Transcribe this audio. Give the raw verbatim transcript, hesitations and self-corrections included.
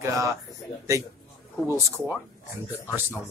Uh, they who will score and Arsenal.